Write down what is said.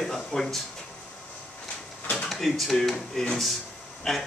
At that point, P2 is